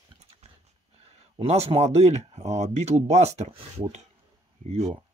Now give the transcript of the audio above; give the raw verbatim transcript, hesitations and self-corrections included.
У нас модель Beetle Buster. Вот ее.